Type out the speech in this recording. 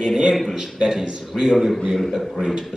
In English, that is really, really a great.